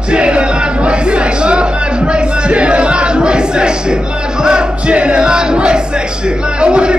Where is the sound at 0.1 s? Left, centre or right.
Right.